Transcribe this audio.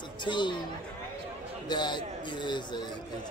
A team that is